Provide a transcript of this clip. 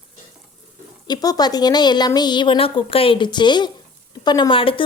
இப்போ பார்த்திங்கன்னா எல்லாமே ஈவனாக குக் ஆகிடுச்சு. இப்போ நம்ம அடுத்து